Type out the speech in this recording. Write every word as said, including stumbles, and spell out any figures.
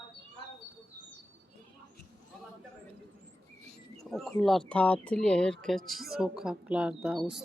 Okullar tatil ya, herkes sokaklarda.